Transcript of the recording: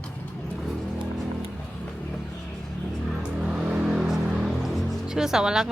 ชื่อสาวรักษ์